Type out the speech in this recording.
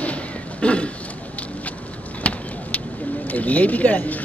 ایہہ VIP کیہڑا ہے؟